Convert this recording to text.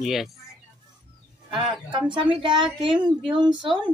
Yes. Kamsahamnida, Kim Byung Sun.